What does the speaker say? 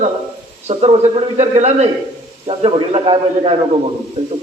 झाला. 70 वर्षात कोणी विचार केला नाही की आमच्या भगिनीला काय पाहिजे, काय नको म्हणून. त्यांचं.